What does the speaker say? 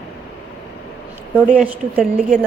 ನೋಡಿ, ಅಷ್ಟು ತೆಳ್ಳಗೆ.